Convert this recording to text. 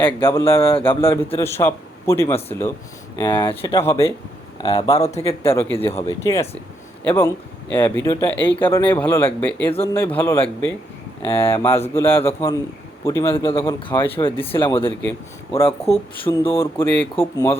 এক গাবলার ভিতরে সব পুঁটি মাছ ছিল। সেটা হবে 12 থেকে 13 কেজি হবে, ঠিক আছে। এবং ভিডিওটা এই কারণেই ভালো লাগবে, এজন্যই ভালো লাগবে, মাছগুলা যখন পুঁটি মাছগুলো যখন খাওয়া হিসেবে দিচ্ছিলাম ওদেরকে, ওরা খুব সুন্দর করে খুব মজা।